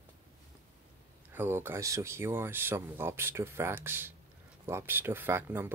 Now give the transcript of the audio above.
Hello guys, so here are some lobster facts. Lobster fact number